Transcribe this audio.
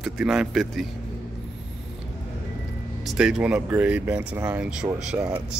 5950. Stage 1 upgrade, Vance and Hines short shots.